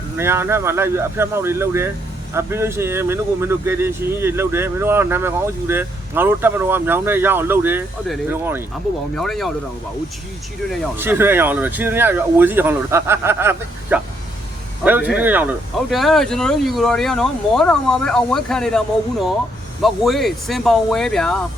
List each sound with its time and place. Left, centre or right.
0.2 s speech: centre
9.1 s speech: centre
10.7 s speech: centre
19.8 s speech: centre